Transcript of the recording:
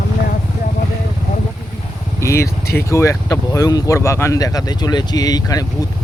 এর থেকেও একটা ভয়ঙ্কর বাগান দেখাতে চলেছি। এইখানে ভূত।